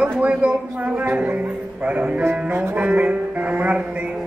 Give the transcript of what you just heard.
Yo juego malabares para no volver a amarte.